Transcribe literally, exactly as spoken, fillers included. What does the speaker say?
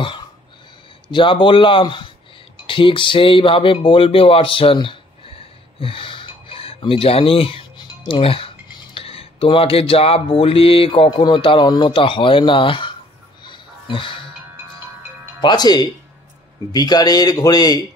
যা বললাম ঠিক সেইভাবে বলবে ওয়াটসন। আমি জানি তোমাকে যা বলি কখনো তার অন্যথা হয় না। পাছে বিকারের ঘোরে।